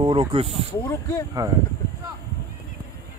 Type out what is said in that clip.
6っす。小6？はい。